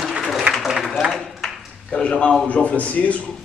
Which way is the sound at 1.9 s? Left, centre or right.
Left.